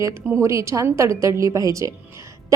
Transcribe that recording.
मोहरी छान तडतडली पाहिजे.